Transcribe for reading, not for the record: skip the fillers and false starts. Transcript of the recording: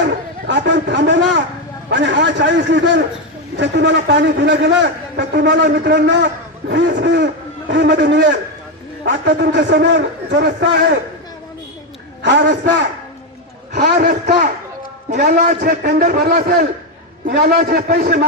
आपण थांबवला आणि हा 40 लिटर जे तुम्हाला पाणी दिलं गेलं, तर तुम्हाला मित्रांनो वीज बिल फ्रीमध्ये मिळेल. आता तुमच्या समोर जो रस्ता आहे, हा रस्ता याला जे टेंडर भरला असेल, याला जे पैसे.